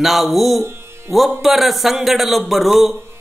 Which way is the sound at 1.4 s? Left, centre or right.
Centre.